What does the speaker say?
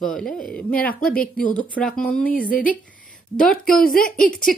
Böyle merakla bekliyorduk. Fragmanını izledik. Dört gözle ilk çık.